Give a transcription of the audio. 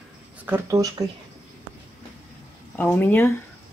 С картошкой. А у меня